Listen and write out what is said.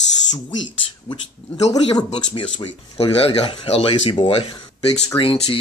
Suite, which nobody ever books me a suite. Look at that, I got a La-Z-Boy. Big screen TV.